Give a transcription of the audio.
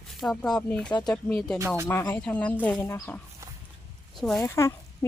รอบๆนี้ก็จะมีแต่หน่อไม้ทั้งนั้นเลยนะคะ สวยค่ะ